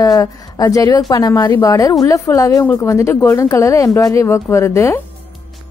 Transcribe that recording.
Zari work பண்ண மாதிரி border. உள்ள ஃபுல்லாகவே உங்களுக்கு வந்துட்டு golden colour embroidery work வருது.